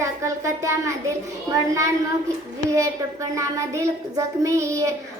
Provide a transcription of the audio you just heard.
कलकत्त्यामधील मरणान्मुख विवेटपणामधील जखमी.